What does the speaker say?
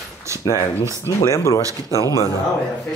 Né, não lembro, acho que não, mano. Não, era.